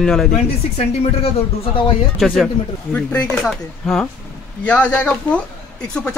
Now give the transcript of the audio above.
वाला है। 26 सेंटीमीटर का डोसा तवा ये। अच्छा। Centimetre with tray के साथ है। हाँ। यह आ जाएगा आपको 150।